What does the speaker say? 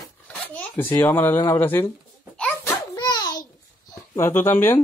¿Qué? ¿Y si llevamos a la Elena a Brasil? Eu também. ¿Ah, tú también?